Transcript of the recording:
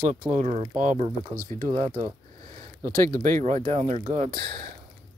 Slip floater or bobber, because if you do that, they'll take the bait right down their gut.